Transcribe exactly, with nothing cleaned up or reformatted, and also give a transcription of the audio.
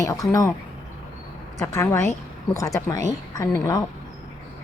ออกข้างนอก จับค้างไว้ มือขวาจับไหม พันหนึ่งรอบ